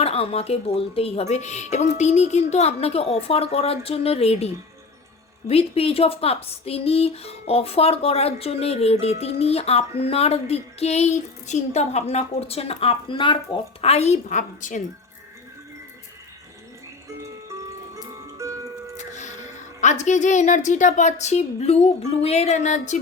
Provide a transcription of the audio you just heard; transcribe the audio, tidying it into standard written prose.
আমাকে বলতেই হবে। এবং তিনি কিন্তু আপনাকে অফার করার জন্য ready, with page of cups. তিনি অফার করার জন্য রেডি, তিনি আপনার দিকেই চিন্তা ভাবনা করছেন, আপনার কথাই ভাবছেন। আজকে যে এনার্জিটা পাচ্ছি, ব্লুয়ের এনার্জি।